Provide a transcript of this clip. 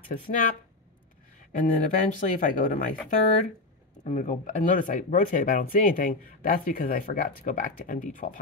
To snap. And then eventually, if I go to my third, I'm gonna go, and notice I rotate, but I don't see anything. That's because I forgot to go back to MD1200.